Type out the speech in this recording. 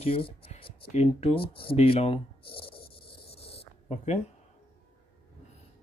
Into d long. Okay.